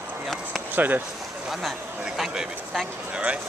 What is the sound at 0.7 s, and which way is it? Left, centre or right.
Speech, right.